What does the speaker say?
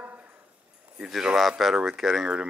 You did a lot better with getting her to